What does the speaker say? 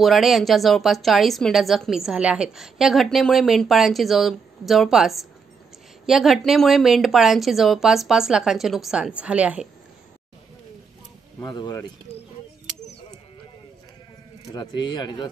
बोराडे यांच्या जवळपास 40 मेंढ्या जखमी झाल्या आहेत. या घटनेमुळे मेंढपाळांचे जवळपास 5 लाखांचे नुकसान झाले आहे. माधव बोराडे. रात्री 2:30.